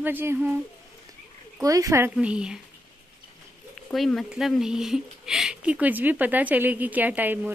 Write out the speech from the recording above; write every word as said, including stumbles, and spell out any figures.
बजे हों, कोई फ़र्क नहीं है, कोई मतलब नहीं है कि कुछ भी पता चले कि क्या टाइम हो।